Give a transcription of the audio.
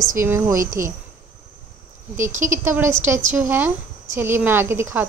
ईस्वी में हुई थी। देखिए कितना बड़ा स्टैचू है। चलिए मैं आगे दिखा।